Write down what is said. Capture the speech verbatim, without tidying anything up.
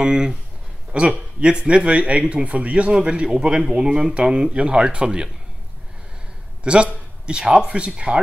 Ähm, also jetzt nicht, weil ich Eigentum verliere, sondern weil die oberen Wohnungen dann ihren Halt verlieren. Das heißt, ich habe physikalisch